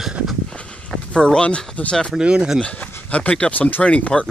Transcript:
For a run this afternoon, and I picked up some training partners.